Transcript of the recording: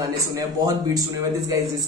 गाने सुने हैं, बहुत बीट सुने हुए। This guy is.